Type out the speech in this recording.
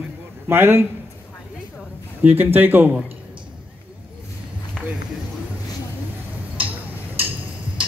Myron, you can take over.